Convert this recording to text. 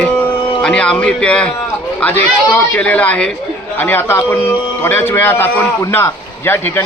आणि आम्ही ते आज एक्सप्लोर केलेलं आहे आणि आता आपण थोड्याच वेळात आपण पुन्हा ज्या ठिकाणी.